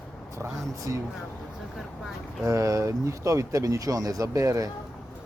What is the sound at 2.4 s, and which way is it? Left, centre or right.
Speech, right.